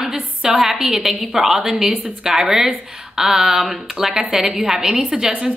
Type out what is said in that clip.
I'm just so happy, and thank you for all the new subscribers. Like I said, if you have any suggestions